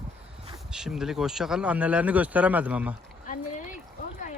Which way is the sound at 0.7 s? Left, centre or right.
Centre.